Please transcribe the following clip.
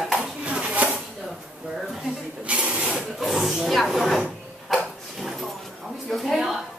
Yeah, go ahead. You okay?